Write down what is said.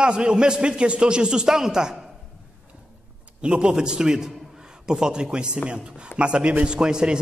O mesmo Espírito que ressuscitou Jesus está ou não está? O meu povo é destruído por falta de conhecimento. Mas a Bíblia diz: conhecereis.